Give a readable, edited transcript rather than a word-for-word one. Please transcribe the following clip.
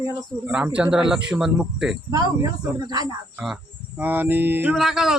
रामचंद्र लक्ष्मण मुक्ते. हा. आणि.